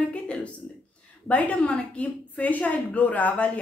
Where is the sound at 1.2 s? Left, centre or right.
Centre.